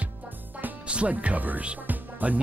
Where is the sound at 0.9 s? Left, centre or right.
Right.